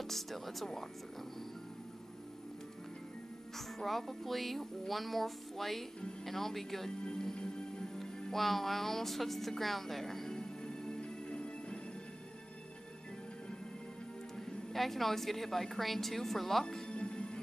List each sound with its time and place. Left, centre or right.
0.0 s music: centre
3.5 s music: centre; by 11.8 s left
14.3 s a woman's voice: centre
16.9 s music: left